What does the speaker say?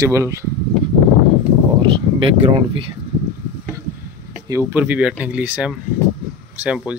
Table और background भी, ये ऊपर भी बैठने के लिए सेम पोजीशन।